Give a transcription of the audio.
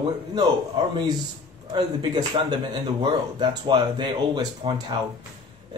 No, ARMYs are the biggest fandom in the world. That's why they always point out.